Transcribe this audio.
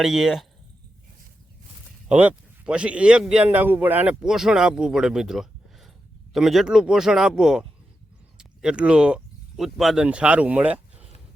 હવે પછી એક ધ્યાન રાખવું પડે, આને પોષણ આપવું પડે મિત્રો. તમે જેટલું પોષણ આપો એટલું ઉત્પાદન સારું મળે.